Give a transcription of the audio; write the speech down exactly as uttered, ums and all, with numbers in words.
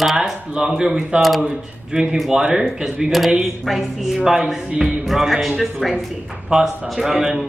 Last longer without drinking water because we're gonna eat spicy, spicy ramen, ramen extra food. Spicy pasta, chicken. Ramen.